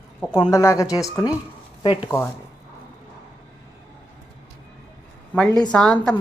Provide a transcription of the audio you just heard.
ఒక ఉండలాగా చేసుకుని పెట్టుకోవాలి. మళ్ళీ సాయంత్రం.